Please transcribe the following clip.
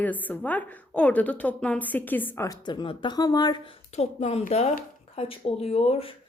Oyası var. Orada da toplam 8 arttırma daha var. Toplamda kaç oluyor?